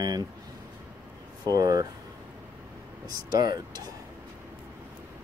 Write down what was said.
For a start.